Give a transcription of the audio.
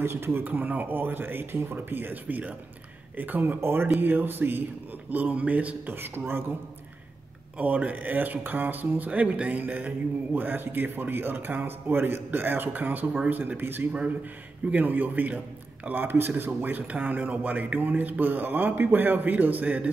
To it coming out August 18th for the PSVita. It comes with all the DLC, Little Miss, The Struggle, all the actual consoles, everything that you will actually get for the other console, or the actual console version, the PC version, you get on your Vita. A lot of people say this is a waste of time. They don't know why they're doing this, but a lot of people have Vita said this.